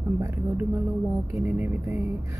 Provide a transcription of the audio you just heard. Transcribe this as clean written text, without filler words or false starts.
I'm about to go do my little walking and everything.